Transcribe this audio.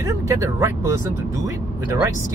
Didn't get the right person to do it with the right skill.